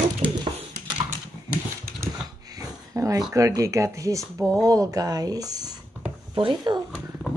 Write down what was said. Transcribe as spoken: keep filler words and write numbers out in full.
My corgi got his ball, guys. Burrito.